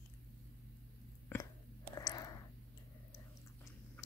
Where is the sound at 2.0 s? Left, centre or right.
Centre.